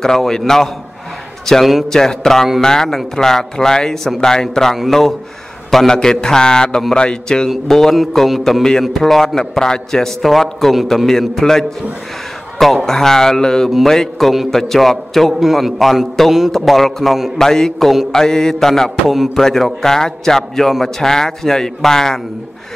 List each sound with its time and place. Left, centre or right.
0.0 s a man's voice: centre
7.4 s a man's voice: centre
11.1 s a man's voice: centre
17.4 s a man's voice: centre